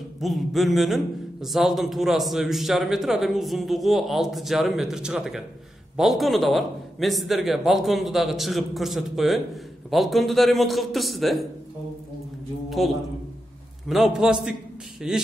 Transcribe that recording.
Бул бөлмөнүн, залдын туурасы 3,5 метр, ал эми узундугу 6,5 метр чыгат экен. Балкону да бар. Мен сиздерге балконду дагы чыгып көрсөтүп коеюн. Балконду да ремонт кылыптырсыз да, э? Толук. Толук. Мынау пластик.